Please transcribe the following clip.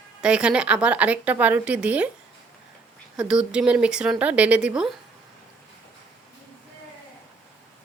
তাই এখানে আবার আরেকটা পাউরুটি দিয়ে দুধ ডিমের মিশ্রণটা ঢেলে দিব।